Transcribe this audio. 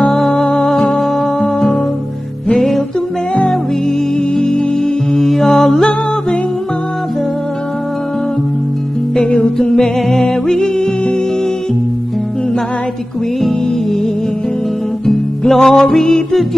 Hail to Mary, our loving Mother. Hail to Mary, mighty Queen. Glory to